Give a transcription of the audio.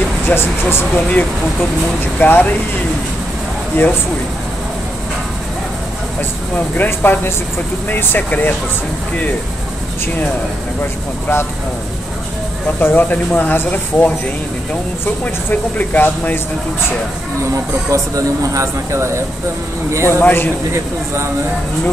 Já sentiu a sintonia com todo mundo de cara e eu fui. Mas uma grande parte desse foi tudo meio secreto, assim, porque tinha negócio de contrato com a Toyota, a Newman Haas era Ford ainda, então foi complicado, mas deu tudo certo. E uma proposta da Newman Haas naquela época, ninguém era Pô, imagina. De recusar, né? No meu